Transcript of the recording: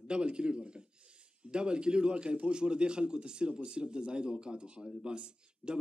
ډبل کلیډ ورکړئ، ډبل کلیډ ورکړئ، پوه شو؟ دې خلکو ته صرف او صرف د زاید اوقات وښایي بس.